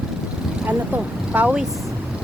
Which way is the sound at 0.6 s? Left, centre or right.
Right.